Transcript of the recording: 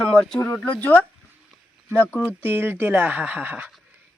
મરચું રોટલો જ જો, નકરું તેલ તેલ. આ હા હા હા.